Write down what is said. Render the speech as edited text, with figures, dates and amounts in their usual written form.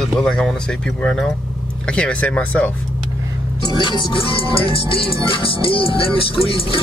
It look like I want to save people right now? I can't even save myself. Let me squeeze, XD, XD, let me squeeze.